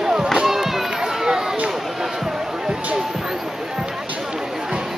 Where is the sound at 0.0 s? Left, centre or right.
Centre.